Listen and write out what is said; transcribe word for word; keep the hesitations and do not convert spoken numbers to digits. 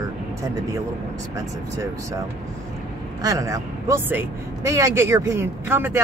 Tend to be a little more expensive too, so I don't know. We'll see. Maybe I can get your opinion. Comment down.